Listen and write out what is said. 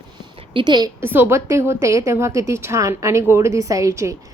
इथे सोबत ते होते तेव्हा किती छान आणि गोड दिसायचे.